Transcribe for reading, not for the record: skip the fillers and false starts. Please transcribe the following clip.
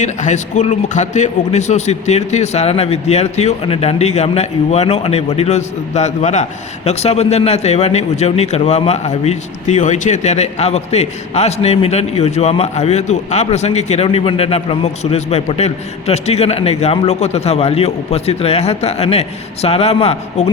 High school ખાતે 1970થી શાળાના વિદ્યાર્થીઓ અને દાંડી ગામના યુવાનો અને વડીલો દ્વારા રક્ષાબંધનના તહેવારની ઉજવણી કરવામાં આવતી હોય છે, ત્યારે આ વખતે આ સ્નેહ મિલન યોજવામાં આવ્યું હતું. આ પ્રસંગે કેળવણી મંડળના પ્રમુખ સુરેશભાઈ પટેલ, ટ્રસ્ટીગણ અને ગામ લોકો તથા વાલીઓ ઉપસ્થિત રહ્યા હતા અને શાળામાં.